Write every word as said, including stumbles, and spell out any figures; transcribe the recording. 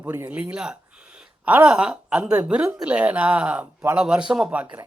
புரியும் இல்லைங்களா? ஆனால் அந்த விருந்தில் நான் பல வருஷமாக பார்க்குறேன்.